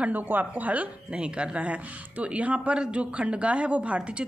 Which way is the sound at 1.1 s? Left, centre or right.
Right.